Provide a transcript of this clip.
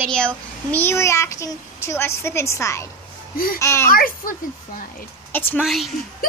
Video, me reacting to a slip and slide. And our slip and slide. It's mine.